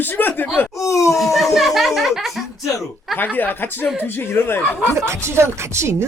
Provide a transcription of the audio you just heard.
2시만 되면 오, 진짜로. 자기야 같이 자면 2시에 일어나야 돼. 근데 같이 잔 같이 있는.